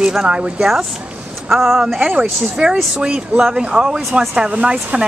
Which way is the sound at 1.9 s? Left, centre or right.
Right.